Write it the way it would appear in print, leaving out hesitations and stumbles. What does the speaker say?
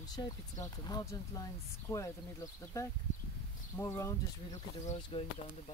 Shape. It's got a margent line square at the middle of the back, more round as we look at the rose going down the back.